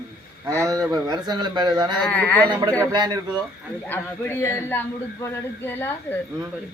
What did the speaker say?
அதாவது இப்ப வருஷங்களும் மேலே தானே, அதுக்கு உடுப்பு எல்லாம் எடுக்கிற பிளான் இருக்குதோ? அப்படி எல்லாம் உடுப்போல எடுக்க இயலாது.